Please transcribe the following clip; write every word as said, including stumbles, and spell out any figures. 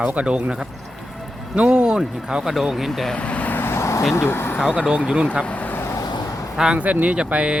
เขากระโดงนะครับ นู่นเห็นเขากระโดงเห็นแต่ เห็นอยู่เขากระโดงอยู่นู่นครับ ทางเส้นนี้จะไป